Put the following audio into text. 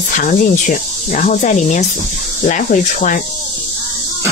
藏进去，然后在里面来回穿。